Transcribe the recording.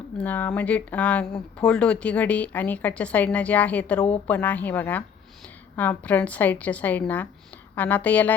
म्हणजे फोल्ड होती घडी आणि इकडच्या साईडनं जे आहे तर ओपन आहे बघा, फ्रंट साईडच्या साईडना. आणि आता याला.